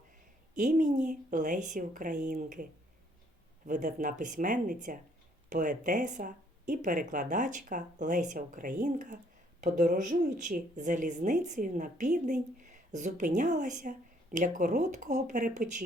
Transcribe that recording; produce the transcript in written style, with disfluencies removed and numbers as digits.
імені Лесі Українки. Видатна письменниця, поетеса і перекладачка Леся Українка, подорожуючи залізницею на південь, зупинялася для короткого перепочинку.